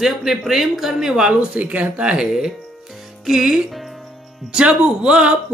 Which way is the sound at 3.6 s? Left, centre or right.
Centre.